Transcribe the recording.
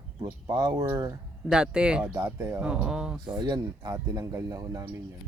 Fruit power. Dati. Dati, oo. Oo. So, yan, tinanggal na ho namin yun.